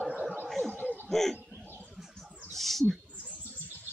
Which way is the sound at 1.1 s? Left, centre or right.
Centre.